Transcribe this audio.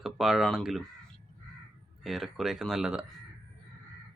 പാഴാണെങ്കിലും ഏറെക്കുറെയൊക്കെ നല്ലതാണ്.